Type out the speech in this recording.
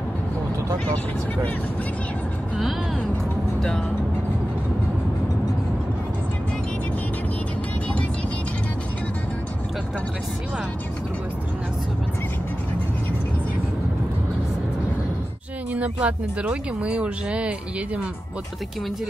Вот тут Ока протекает. Круто. Как там красиво, с другой стороны особенно. Уже не на платной дороге, мы уже едем вот по таким интересным.